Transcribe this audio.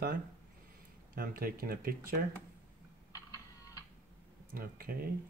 Time. I'm taking a picture. Okay.